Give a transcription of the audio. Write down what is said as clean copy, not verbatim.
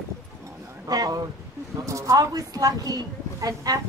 That I was lucky enough.